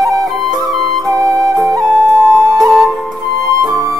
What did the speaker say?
(no speech)